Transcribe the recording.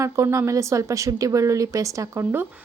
ಮಾಡಿಕೊಂಡು ಆಮೇಲೆ ಸ್ವಲ್ಪ ಶುಂಠಿ ಬೆಳ್ಳುಳ್ಳಿ ಪೇಸ್ಟ್ ಹಾಕ್ಕೊಂಡು.